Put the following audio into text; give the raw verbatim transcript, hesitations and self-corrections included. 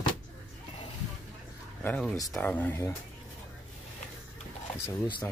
I gotta go stop right here. So we'll stop.